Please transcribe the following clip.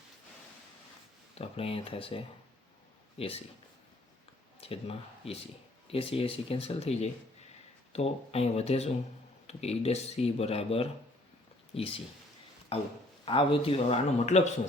તો આપણે અહીંયા થશે એસી છેદમાં EC. AC AC cancel થઈ જાય, તો અહીંયા વધે શું? તો કે ઈ ડેશ સી બરાબર ઈસી. આવું આ વધ્યું. હવે આનો મતલબ શું?